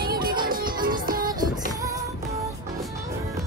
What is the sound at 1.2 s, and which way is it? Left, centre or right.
Music, centre.